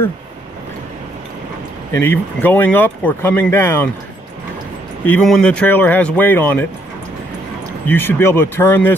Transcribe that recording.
And even going up or coming down, even when the trailer has weight on it, you should be able to turn this.